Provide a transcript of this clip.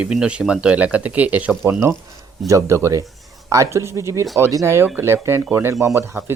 বিভিন্ন সীমান্ত এলাকা থেকে এসব পণ্য জব্দ করে। 48 বিজিবির অধিনায়ক লেফটেন্যান্ট কর্নেল মোহাম্মদ হাফিজ।